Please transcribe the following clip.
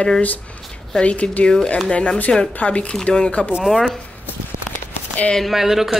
Letters that you could do, and then I'm just gonna probably keep doing a couple more. And my little cousin.